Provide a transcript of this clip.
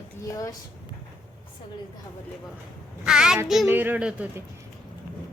यश सगळेच घाबरले बघा. आता लय रडत होते.